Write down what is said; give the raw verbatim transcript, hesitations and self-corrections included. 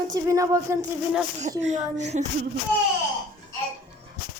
Tipine bakın, tipine sıçayım yani.